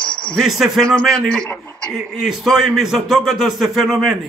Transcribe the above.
Vi ste fenomeni i stojim iza toga da ste fenomeni.